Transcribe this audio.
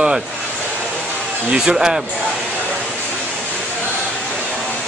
Use your ab.